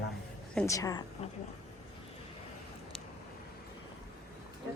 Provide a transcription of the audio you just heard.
ขึ้นฉากเนาะพี่น้อง.